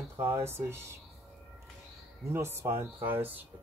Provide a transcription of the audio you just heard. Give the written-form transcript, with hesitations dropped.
32, minus 32.